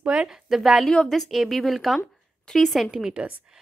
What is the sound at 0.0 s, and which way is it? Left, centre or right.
Speech, right.